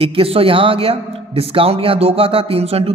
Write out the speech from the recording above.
2100 यहाँ आ गया, डिस्काउंट यहाँ 2 का था, 300 इंटू।